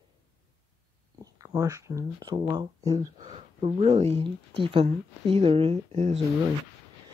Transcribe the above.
Question. So wow, is really defense either is really.